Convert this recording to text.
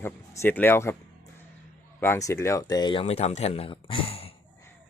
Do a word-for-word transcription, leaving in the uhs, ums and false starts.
ครับเสร็จแล้วครับ วางเสร็จแล้วแต่ยังไม่ทำแท่นนะครับ